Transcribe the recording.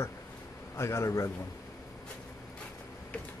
I got a red one.